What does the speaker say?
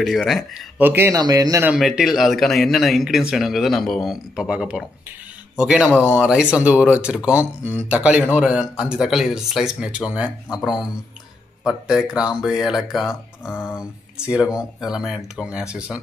வெளியே வரேன். ஓகே, நம்ம என்னென்ன மெட்டீரியல், அதுக்கான என்னென்ன இன்க்ரீடியன்ஸ் வேணுங்கிறத நம்ம இப்போ பார்க்க போகிறோம். ஓகே, நம்ம ரைஸ் வந்து ஊற வச்சுருக்கோம். தக்காளி வேணும், ஒரு 5 தக்காளி ஸ்லைஸ் பண்ணி வச்சுக்கோங்க. அப்புறம் பட்டை, கிராம்பு, ஏலக்காய், சீரகம் இதெல்லாமே எடுத்துக்கோங்க ஆஸ் யூஸ்வல்.